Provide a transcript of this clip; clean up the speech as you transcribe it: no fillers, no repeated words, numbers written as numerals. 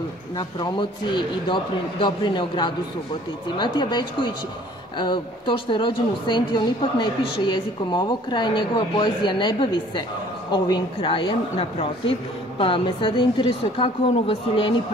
Na promociji i doprineo gradu Subotici. Matija Bećković, to što je rođen u Senti, on ipak ne piše jezikom ovog kraja, njegova poezija ne bavi se ovim krajem, naprotiv, pa me sada interesuje kako je on u Vasiljeni.